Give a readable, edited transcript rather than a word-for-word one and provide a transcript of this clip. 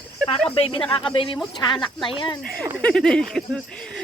Kaka-baby na kaka-baby mo, tiyanak na yan.